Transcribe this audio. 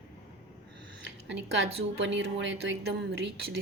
आणि काजू पनीरमुळे तो एकदम रिच.